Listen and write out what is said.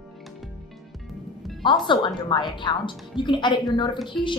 Also under My Account, you can edit your notification